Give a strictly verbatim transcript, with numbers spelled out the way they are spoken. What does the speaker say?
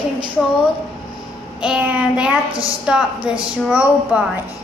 Controlled, and they have to stop this robot.